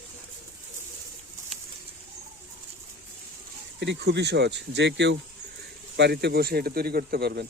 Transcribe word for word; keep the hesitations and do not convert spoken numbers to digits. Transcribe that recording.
এটি খুবই সহজ, যে কেউ বাড়িতে বসে এটা তৈরি করতে পারবেন।